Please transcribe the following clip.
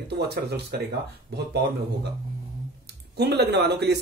तो वो अच्छा रिजल्ट करेगा, बहुत पावर में होगा। कुंभ लग्न वालों के लिए।